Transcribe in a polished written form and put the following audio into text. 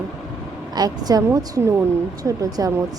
1 চামচ নুন, ছোটো চামচ।